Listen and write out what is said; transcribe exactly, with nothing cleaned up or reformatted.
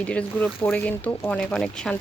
ড্রেসগুলো পরে কিন্তু অনেক অনেক শান্তি।